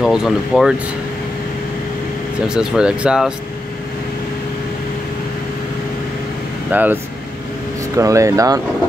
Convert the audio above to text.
Holes on the ports. Same says for the exhaust. That is just gonna lay it down.